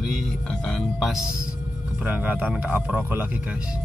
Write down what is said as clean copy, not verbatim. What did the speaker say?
Akan pas keberangkatan ke Aprogo lagi guys.